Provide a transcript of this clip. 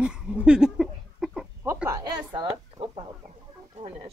Hoppá, elszaladt. Hoppá, hoppá. El ne.